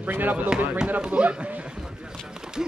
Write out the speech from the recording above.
Bring that up a little bit, bring that up a little bit.